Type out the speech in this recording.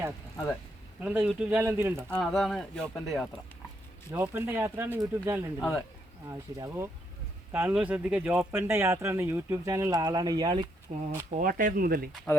അതെ. നിങ്ങളെന്താ YouTube channel എന്തെങ്കിലും ഉണ്ടോ? ആ, അതാണ് ജോപ്പന്റെ യാത്ര. ജോപ്പന്റെ യാത്ര യൂട്യൂബ് ചാനൽ ഉണ്ട്. അതെ. ആ ശരി. അപ്പോൾ കാണുന്നവർ ശ്രദ്ധിക്കുക, ജോപ്പന്റെ യാത്ര എന്ന യൂട്യൂബ് ചാനലിലെ ആളാണ് ഇയാൾ. കോട്ടയത്ത് മുതൽ. അതെ.